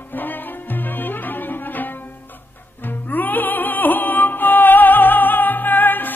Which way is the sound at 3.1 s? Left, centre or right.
Left.